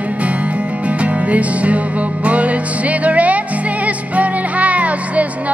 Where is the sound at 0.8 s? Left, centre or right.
Right.